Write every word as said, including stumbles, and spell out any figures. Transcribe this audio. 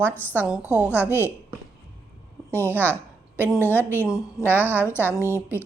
วัดสังโฆค่ะพี่ นี่ค่ะ เป็นเนื้อดินนะคะพี่จ๋ามีปิด